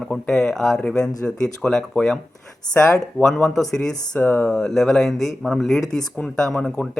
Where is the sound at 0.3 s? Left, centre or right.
Centre.